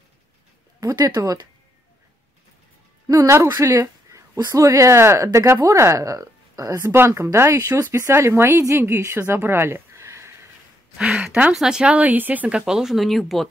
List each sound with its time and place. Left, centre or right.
0.9 s speech: right
3.2 s speech: right
3.4 s speech: right
6.7 s speech: right
11.0 s speech: centre